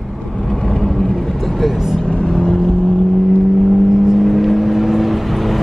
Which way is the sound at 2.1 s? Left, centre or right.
Left.